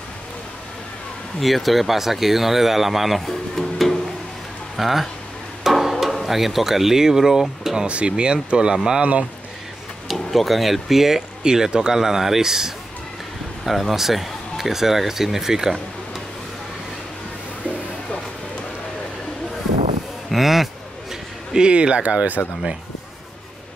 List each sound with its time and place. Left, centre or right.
1.4 s speech: centre
7.8 s speech: right
10.0 s speech: centre
20.2 s a sound: centre
21.5 s speech: right